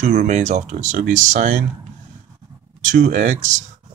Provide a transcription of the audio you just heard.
2 remains afterwards. So it'll be sine 2x.